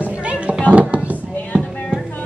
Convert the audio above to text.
Thank you. Belarus and America.